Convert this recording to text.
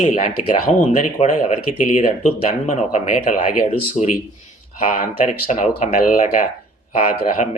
ఇలాంటి గ్రహం ఉందని కూడా ఎవరికీ తెలియదంటూ దన్మని ఒక మేట లాగాడు సూరి. ఆ అంతరిక్ష నౌక మెల్లగా ఆ గ్రహం.